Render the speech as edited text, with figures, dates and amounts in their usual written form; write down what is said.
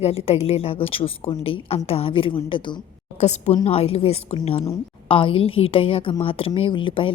గాలి తగిలేలాగా చూసుకోండి, అంత ఆవిరి ఉండదు. ఒక స్పూన్ ఆయిల్ వేసుకున్నాను. ఆయిల్ హీట్ అయ్యాక మాత్రమే ఉల్లిపాయలు.